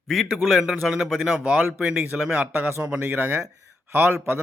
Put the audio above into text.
வீட்டுக்குள்ளே என்ட்ரன்ஸ் ஆனே பார்த்தீங்கன்னா வால் பெயிண்டிங்ஸ் எல்லாமே அட்டகாசமாக பண்ணிக்கிறாங்க. ஹால்.